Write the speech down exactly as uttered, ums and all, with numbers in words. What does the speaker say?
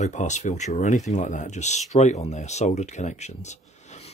Low pass filter or anything like that, just straight on there, soldered connections.